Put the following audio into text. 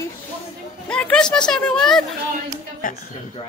Merry Christmas, everyone!